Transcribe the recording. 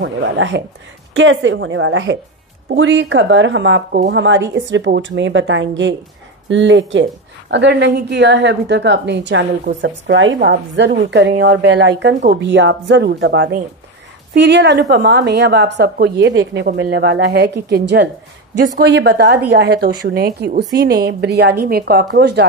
होने वाला है, कैसे होने वाला है, पूरी खबर हम आपको हमारी इस रिपोर्ट में बताएंगे। लेकिन अगर नहीं किया है अभी तक आपने चैनल को सब्सक्राइब, आप ज़रूर करें और बेल आइकन को भी आप ज़रूर दबा दें। सीरियल अनुपमा में अब आप सबको ये देखने को मिलने वाला है कि किंजल, जिसको ये बता दिया है तोशु ने कि उसी ने बिरयानी में कॉकरोच डाल।